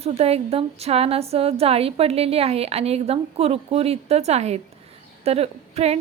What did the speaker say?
सुद्धा एकदम छान असं जाळी पडलेली आहे आणि एकदम कुरकुरीतच आहेत. तर फ्रेंड.